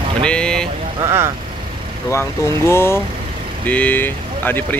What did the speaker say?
Ini ruang tunggu di Adi.